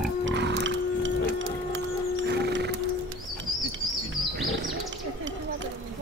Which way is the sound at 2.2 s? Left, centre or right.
Right.